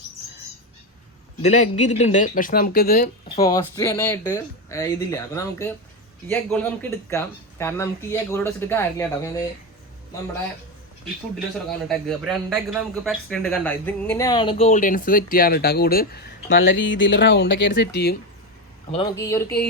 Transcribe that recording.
ഇതിൽ എഗ് ചെയ്തിട്ടുണ്ട്, പക്ഷെ നമുക്കിത് ഫോസ്റ്റർ ചെയ്യാനായിട്ട് ഇതില്ല. അപ്പൊ നമുക്ക് ഈ എഗ്ഗുകൾ നമുക്ക് എടുക്കാം. കാരണം നമുക്ക് ഈ എഗ്ഗുകളോട് വെച്ചിട്ട് കാര്യമില്ല കേട്ടോ. അതായത് നമ്മുടെ ഈ ഫുഡിൽ വെച്ചെടുക്കാൻ എഗ്ഗ്. അപ്പൊ രണ്ട് എഗ്ഗ് നമുക്ക് ഇപ്പൊ എക്സ്ട്രാ ഉണ്ട്. കണ്ട, ഇതിങ്ങനെയാണ് ഗോൾഡൻസ് സെറ്റ് ചെയ്യാൻ കേട്ടോ. കൂട് നല്ല രീതിയിൽ റൗണ്ട് ഒക്കെ ആയിട്ട് സെറ്റ് ചെയ്യും. അപ്പൊ നമുക്ക് ഈ ഒരു